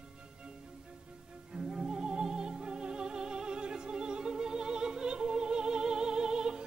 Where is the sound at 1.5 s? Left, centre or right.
Centre.